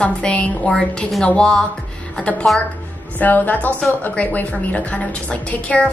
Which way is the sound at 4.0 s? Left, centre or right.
Left.